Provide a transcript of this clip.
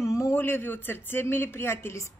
Моля ви от сърце, мили приятели,